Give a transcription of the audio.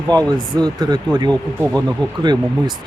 З території окупованого Криму. Ми